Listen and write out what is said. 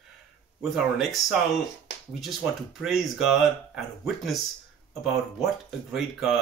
With our next song, we just want to praise God and witness about what a great God.